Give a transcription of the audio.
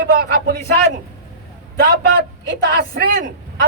Mga kapulisan, dapat itaas rin ang